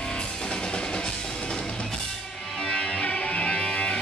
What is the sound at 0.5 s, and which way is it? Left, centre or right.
Music, left.